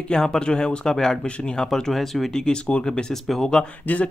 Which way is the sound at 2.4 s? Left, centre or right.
Left.